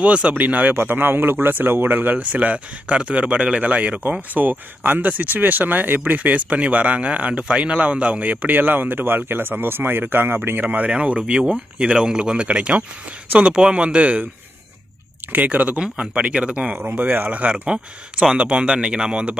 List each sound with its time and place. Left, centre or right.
0.0 s speech: right
10.9 s speech: centre
15.3 s speech: right
16.8 s speech: right; by 19.3 s centre